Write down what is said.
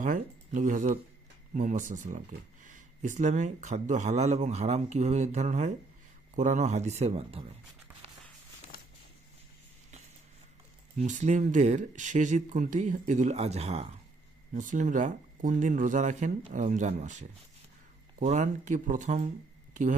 হয়? নবী হজরত মুহাম্মদ সাল্লামকে। ইসলামে খাদ্য হালাল এবং হারাম কিভাবে নির্ধারণ হয়? কোরআন ও হাদিসের মাধ্যমে। মুসলিমদের শেষ ঈদ কোনটি? ঈদুল আজহা। মুসলিমরা কোন দিন রোজা রাখেন? রমজান মাসে। কোরআনকে প্রথম কীভাবে